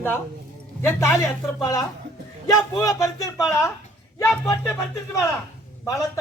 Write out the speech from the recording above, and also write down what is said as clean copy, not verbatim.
என் தாலி அத்திருப்பாளா? என் பூவை பறிச்சிருப்பாளா? என் பொட்டை பறிச்சிருப்பாளா? பலத்த.